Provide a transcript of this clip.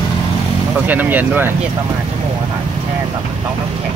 ต้องแช่น้ำเย็นด้วย น้ำเย็นประมาณชั่วโมงอะค่ะแช่แบบต้องน้ำแข็ง